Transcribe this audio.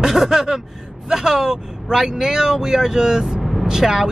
So right now we are just child.